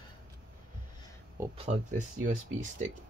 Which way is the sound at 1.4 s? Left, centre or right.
Centre.